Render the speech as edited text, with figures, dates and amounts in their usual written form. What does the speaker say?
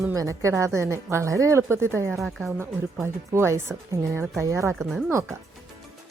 മെനക്കെടാതെ തന്നെ വളരെ എളുപ്പത്തിൽ തയ്യാറാക്കാവുന്ന ഒരു പരിപ്പ് പായസം എങ്ങനെയാണ് തയ്യാറാക്കുന്നതെന്ന് നോക്കാം.